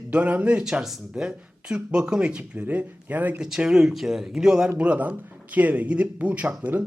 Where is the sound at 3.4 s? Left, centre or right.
Centre.